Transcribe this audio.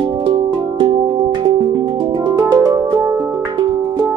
(no speech)